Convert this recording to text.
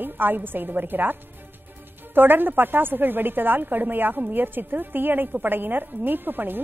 ஆய்வு செய்து வருகிறார். தொடர்ந்து பட்டாசுகள் வெடித்ததால் கடுமையாக முயற்சித்து தீயணைப்பு படையினர் மீட்பு பணியில்.